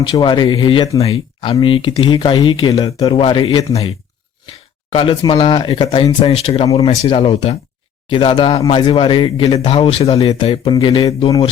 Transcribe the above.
आमचे वारे हे येत नाही. आम्ही कितीही काहीही केलं तर वारे येत नाही. कालच मला एका ताईंचा इंस्टाग्रामवर मेसेज आला होता की दादा, माझे वारे गेले 10 वर्ष झाले येत आहे, पण गेले 2 वर्ष.